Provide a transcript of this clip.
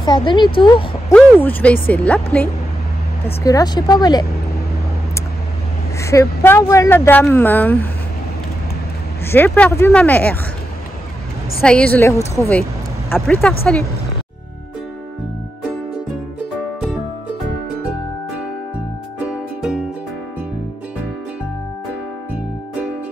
Faire demi-tour ou je vais essayer de l'appeler parce que là, je sais pas où elle est. Je sais pas où est la dame. J'ai perdu ma mère. Ça y est, je l'ai retrouvée. À plus tard, salut.